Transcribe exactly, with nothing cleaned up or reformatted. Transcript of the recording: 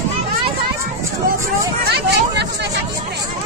Vai, vai. Vai, vai, vai começar aqui.